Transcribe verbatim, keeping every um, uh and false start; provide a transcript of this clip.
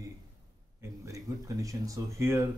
In very good condition. So here.